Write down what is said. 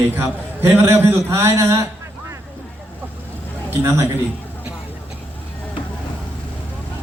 ครับ เพลงเร็วเพลงสุดท้ายนะฮะ กินน้ำหน่อยก็ดี